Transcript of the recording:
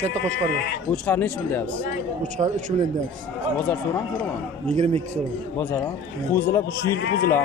Katta qo'chqor bor. Qo'chqor nechi pul deyapsiz? Qo'chqor 3 million deyapmiz. Bozor so'rami, so'ramami? 22 so'rab. Bozor ha? Qo'zilar bu shu yilgi qo'zilar.